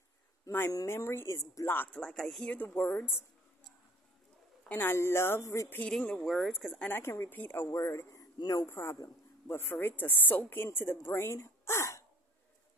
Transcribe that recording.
My memory is blocked. Like I hear the words, and I love repeating the words, and I can repeat a word, no problem. But for it to soak into the brain,